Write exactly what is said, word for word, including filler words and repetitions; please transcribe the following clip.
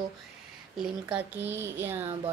Limca की।